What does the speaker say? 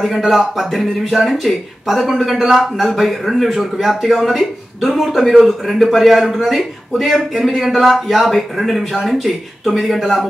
10:18 నుంచి 11:42 వరకు వ్యాప్తిగా ఉన్నది. దుర్ముహూర్తం ఈరోజు 2 పర్యాయాలు ఉంటున్నది. ఉదయం 8:52 నుంచి 9.